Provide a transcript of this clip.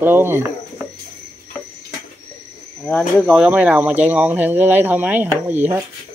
Luôn. Anh cứ coi có máy nào mà chạy ngon thì anh cứ lấy thoải mái, không có gì hết.